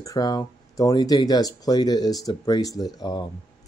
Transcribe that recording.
Crown. The only thing that's plated is the bracelet.